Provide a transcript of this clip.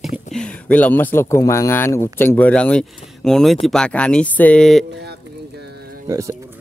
Kuwi lemes lho gong mangan kucing barang kuwi ngono iki dipakani sik.